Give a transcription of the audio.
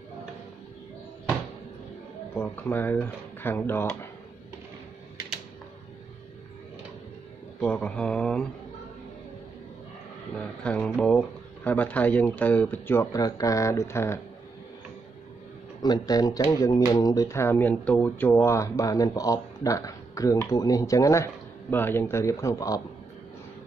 ពណ៌ខ្មៅខាងដក ពណ៌ក្រហមណាខាងបូក។ ហើយបើថាយើងទៅបញ្ជាប់ប្រើការដូចថាមែនតែនអញ្ចឹង យើងមានដូចថាមានទូជ័រ បាទ មានប្រអប់ដាក់គ្រឿងពួកនេះអញ្ចឹងណា បាទ យើងទៅរៀបក្នុងប្រអប់។